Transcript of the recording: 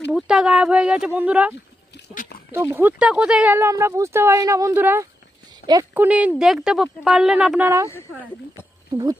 ভূতটা গায়েব হয়ে গেছে বন্ধুরা। তো ভূতটা কোথায় গেল আমরা বুঝতে পারি না বন্ধুরা, এক্ষুনি দেখতে পারলেন আপনারা ভূত।